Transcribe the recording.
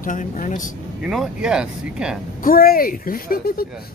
Time, Ernest? You know what? Yes, you can. Great! Yes.